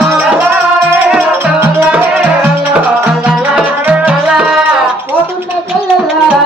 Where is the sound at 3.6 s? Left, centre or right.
Right.